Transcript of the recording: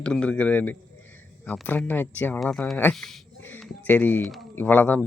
இருந்திருக்கிறேன்னு. அப்புறம் என்ன ஆச்சு, அவ்வளோதான். சரி இவ்வளோதான்.